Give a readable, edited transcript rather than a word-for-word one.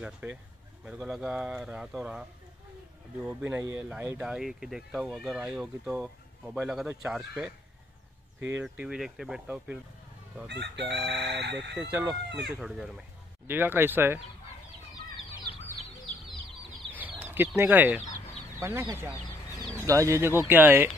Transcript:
घर पे। मेरे को लगा रहा तो रहा, अभी वो भी नहीं है। लाइट आई कि देखता हूँ, अगर आई होगी तो मोबाइल लगा तो चार्ज पे, फिर टीवी देखते बैठता हूँ फिर। तो अभी क्या देखते, चलो मिलते थोड़ी देर में। देखा कैसा है, कितने का है? 50 का चार। गाइस ये देखो क्या है।